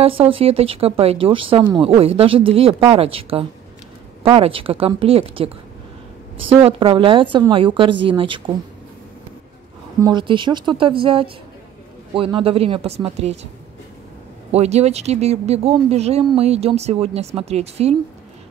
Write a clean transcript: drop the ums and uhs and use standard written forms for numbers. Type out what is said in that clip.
Салфеточка, пойдешь со мной. Ой, их даже две, парочка. Парочка, комплектик. Все отправляется в мою корзиночку. Может, еще что-то взять? Ой, надо время посмотреть. Ой, девочки, бегом, бежим. Мы идем сегодня смотреть фильм.